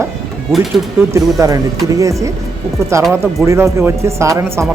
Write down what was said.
గుడి చుట్టూ తిరుగుతారండి. తిరిగేసి ఇప్పుడు తర్వాత గుడిలోకి వచ్చి సారెను.